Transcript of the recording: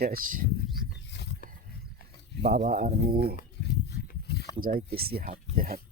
শেষ। বাবা আর মেয়ে যাইতেছি হাঁটতে হাঁটতে।